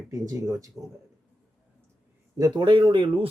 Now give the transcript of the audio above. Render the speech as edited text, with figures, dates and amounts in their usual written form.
8 inch இங்கே வச்சுக்கோங்க. இந்த தொடையினுடைய லூஸ்.